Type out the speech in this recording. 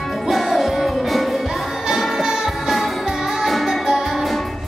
Whoa, la la la la la la.